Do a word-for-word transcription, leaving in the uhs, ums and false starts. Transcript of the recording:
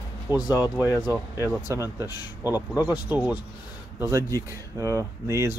Hozzáadva ez a, ez a cementes alapú ragasztóhoz, de az egyik néző.